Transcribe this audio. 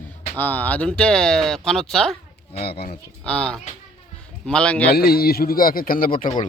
అది ఉంటే కొనొచ్చా? కొనొచ్చు. మళ్ళీ మళ్ళీ ఈ సుడిగాక కింద పుట్టకూడదు.